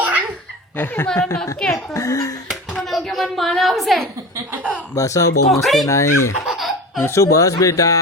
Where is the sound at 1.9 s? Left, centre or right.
Left.